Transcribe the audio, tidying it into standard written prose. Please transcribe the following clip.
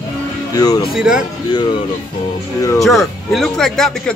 Beautiful. See that? Beautiful, beautiful. Jerk. It looks like that because